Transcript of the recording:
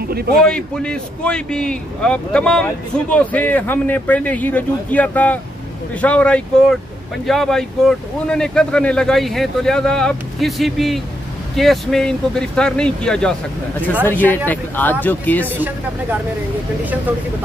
कोई पुलिस, कोई भी, तमाम सूबों से हमने पहले ही रजू किया था, Peshawar high court, Punjab high court, उन्होंने कदगनें लगाई हैं, तो लिहाजा अब किसी भी केस में इनको गिरफ्तार नहीं किया जा सकता। अच्छा सर, ये आज जो केस अपने घर में रहेंगे, कंडीशन थोड़ी सी।